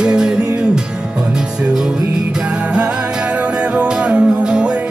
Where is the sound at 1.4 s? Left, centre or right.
Centre.